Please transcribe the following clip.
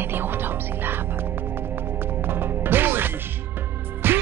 The autopsy lab. Holy.